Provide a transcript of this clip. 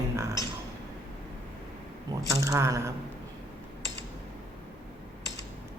โหมดตั้งค่านะครับ